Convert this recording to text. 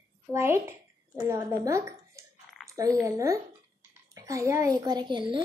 White नमक और yellow खा लिया, एक बार खेलना।